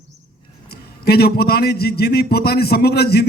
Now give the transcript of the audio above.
કે જો પોતાની સમગ્ર જિંદગી.